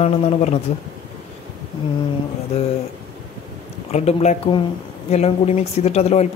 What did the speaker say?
ആണെന്നാണ് പറഞ്ഞത്. അത് റെഡും ബ്ലാക്കും എല്ലാം കൂടി മിക്സ് ചെയ്തിട്ട് അതിൽ ഓയിൽ.